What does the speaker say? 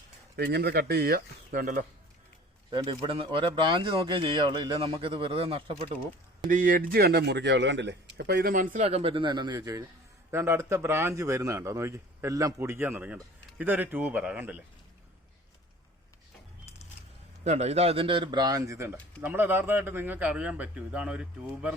ഇങ്ങനത്തെ കട്ട് ചെയ്യുക. ഇതുണ്ടല്ലോ, അതുകൊണ്ട് ഇവിടുന്ന് ഓരോ ബ്രാഞ്ച് നോക്കിയേ ചെയ്യാവുള്ളൂ, ഇല്ലേ നമുക്കിത് വെറുതെ നഷ്ടപ്പെട്ടു പോകും. ഇതിന്റെ ഈ എഡ്ജ് കണ്ട മുറിക്കാവുള്ളൂ, കണ്ടില്ലേ? അപ്പോൾ ഇത് മനസ്സിലാക്കാൻ പറ്റുന്നത് എന്നാന്ന് ചോദിച്ചു കഴിഞ്ഞാൽ, ഏതാണ്ട് അടുത്ത ബ്രാഞ്ച് വരുന്നത് കണ്ടോ, നോക്കി എല്ലാം പൊടിക്കാൻ തുടങ്ങി കണ്ടോ. ഇതൊരു ട്യൂബറാണ്, കണ്ടില്ലേ? ഇതുണ്ടോ, ഇതാ ഇതിന്റെ ഒരു ബ്രാഞ്ച്. ഇതുണ്ട്, നമ്മൾ യഥാർത്ഥമായിട്ട് നിങ്ങൾക്ക് അറിയാൻ പറ്റും ഇതാണ് ഒരു ട്യൂബർ.